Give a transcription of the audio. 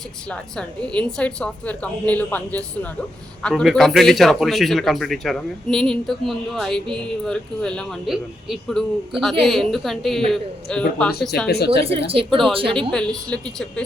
6 lakhs అండి. Inside software కంపెనీలో పనిచేస్తున్నాడు. అక్కడ ఇప్పుడు మీరు కంప్లైంట్ ఇచ్చారా? పోలీస్ స్టేషన్ కంప్లైంట్ ఇచ్చారా మీరు? నేను ఇంతకు ముందు ఐబీ వరకు వెళ్ళామండి. ఇప్పుడు అదే ఎందుకంటే పాకిస్తాన్ పోలీసులకు ఇప్పుడు ఆల్రెడీ పోలీసులకి చెప్పేసి.